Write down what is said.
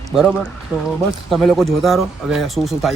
બરોબર? તો બસ તમે લોકો જોતા રહો હવે શું શું થાય.